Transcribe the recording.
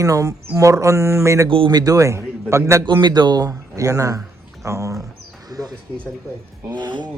More on may nag-uumido eh. Pag nag-umido, yun na. Oo. Iba, kiskisan pa eh. Oo.